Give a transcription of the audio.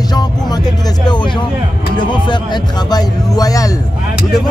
Gens, pour manquer du respect aux gens, nous devons faire un travail loyal. Nous devons